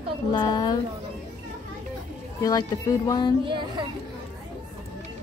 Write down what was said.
Love. You like the food one? Yeah.